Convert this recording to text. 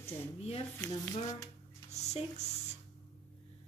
Then we have number 6.